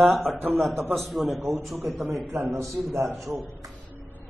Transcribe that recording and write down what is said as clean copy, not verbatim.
અઠમના તપસ્વીઓને કહું છું કે તમે એટલા નસીબદાર છો.